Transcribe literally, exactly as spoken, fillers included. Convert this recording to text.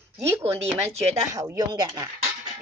如果你們覺得好用嘅嗱。